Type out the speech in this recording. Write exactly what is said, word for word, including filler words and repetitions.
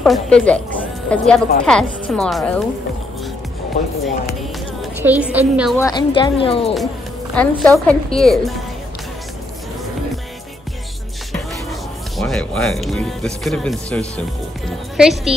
For physics, because we have a test tomorrow. Chase and Noah and Daniel. I'm so confused. Why? Why? We, this could have been so simple. Christy.